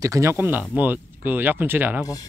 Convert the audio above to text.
그냥 꼽나? 뭐 그 약품 처리 안 하고?